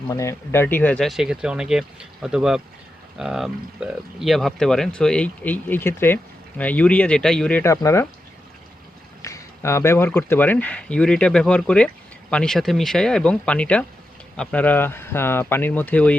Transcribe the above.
মানে ডার্টি হয়ে যায়, সেক্ষেত্রে অনেকে অথবা ইয়া ভাবতে পারেন। সো এই এই এই ক্ষেত্রে ইউরিয়া, যেটা ইউরিয়াটা আপনারা ব্যবহার করতে পারেন। ইউরিয়াটা ব্যবহার করে পানির সাথে মিশাইয়া এবং পানিটা আপনারা পানির মধ্যে ওই